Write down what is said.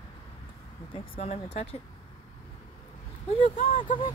You think it's gonna let me touch it? Where you going? Come here.